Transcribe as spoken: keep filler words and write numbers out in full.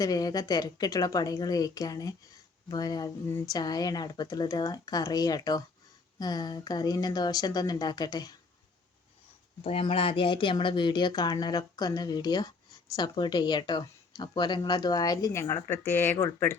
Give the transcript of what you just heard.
വേഗം തിരക്കിട്ടുള്ള പണികൾ കഴിക്കുകയാണ്. അപ്പോൾ ചായയാണ് അടുപ്പത്തുള്ളത്, കറി കേട്ടോ. കറീന്റെ ദോശ എന്തൊന്ന് ഉണ്ടാക്കട്ടെ. അപ്പോൾ നമ്മൾ ആദ്യമായിട്ട് നമ്മളെ വീഡിയോ കാണുന്നവരൊക്കെ ഒന്ന് വീഡിയോ സപ്പോർട്ട് ചെയ്യാം കേട്ടോ. അപ്പോൾ നിങ്ങളെ ദ്വാരിൽ ഞങ്ങളെ പ്രത്യേകം ഉൾപ്പെടുത്തും.